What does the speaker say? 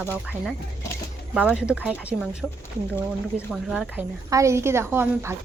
বাবাও খায় না। বাবা শুধু খায় খাসির মাংস, কিন্তু অন্য কিছু মাংস আর খায় না। আর এদিকে দেখো আমি ভাত।